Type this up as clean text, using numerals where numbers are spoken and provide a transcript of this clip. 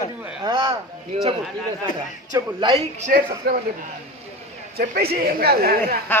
చెప్పు చెప్పు, like share subscribe అని చెప్పు. చెప్పేసి ఏం కాదు.